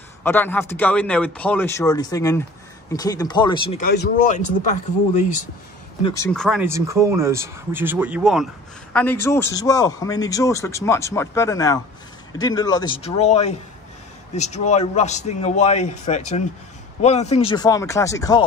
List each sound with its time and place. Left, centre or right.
0.2 s a man's voice: centre
3.8 s a man's voice: left
6.0 s a man's voice: centre